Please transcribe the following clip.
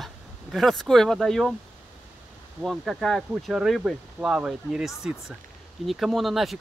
Городской водоем. Вон какая куча рыбы плавает, нерестится. И никому она нафиг.